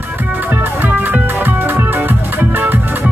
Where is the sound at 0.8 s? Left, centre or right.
Right.